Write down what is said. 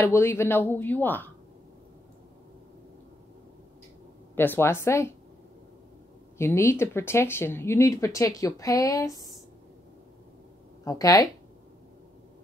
Will even know who you are. That's why I say you need the protection. You need to protect your past. Okay?